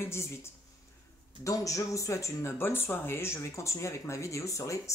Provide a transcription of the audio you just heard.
2018. Donc je vous souhaite une bonne soirée. Je vais continuer avec ma vidéo sur les